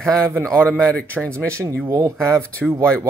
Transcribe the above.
Have an automatic transmission, you will have two white